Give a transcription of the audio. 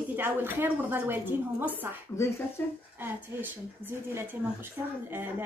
دعاوي الخير ورضا الوالدين هما الصح. تعيشن زيدي لا تيما كامل. لا.